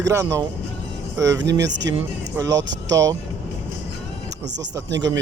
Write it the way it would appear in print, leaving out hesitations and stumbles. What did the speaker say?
Wygraną w niemieckim Lotto z ostatniego.